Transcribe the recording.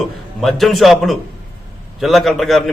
మద్యం షాపులు జిల్లా కలెక్టర్ గారిని.